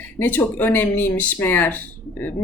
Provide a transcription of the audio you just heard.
Ne çok önemliymiş meğer.